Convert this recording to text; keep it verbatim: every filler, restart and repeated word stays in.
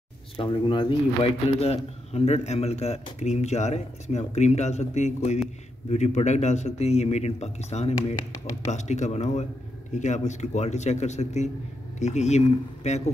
अस्सलाम वालेकुम नाज़रीन, ये वाइट कलर का hundred M L का क्रीम जार है। इसमें आप क्रीम डाल सकते हैं, कोई भी ब्यूटी प्रोडक्ट डाल सकते हैं। ये मेड इन पाकिस्तान है, मेड और प्लास्टिक का बना हुआ है, ठीक है। आप इसकी क्वालिटी चेक कर सकते हैं, ठीक है। ये पैक।